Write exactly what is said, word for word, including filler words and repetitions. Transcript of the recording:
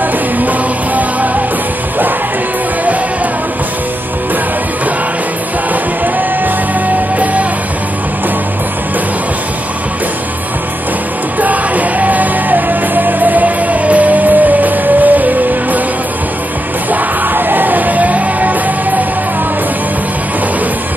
He won't cry anywhere. Now he's dying, dying, dying, dying.